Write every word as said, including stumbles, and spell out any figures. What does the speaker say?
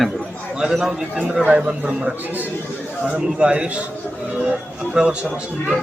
माझं नाव जितेंद्र रायबान ब्रह्मराक्षस. माझा मुलगा आयुष अ, अकरा वर्षापासून.